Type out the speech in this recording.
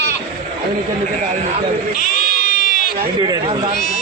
அது நிற்க நிற்க அது நிற்காது. ரெண்டு வீடு.